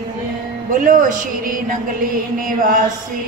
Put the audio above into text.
बोलो श्री नंगली निवासी।